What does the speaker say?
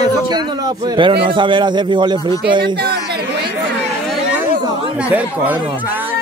Pero no saber hacer frijoles fritos es el colmo.